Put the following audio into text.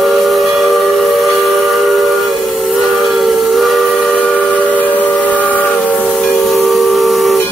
(no speech)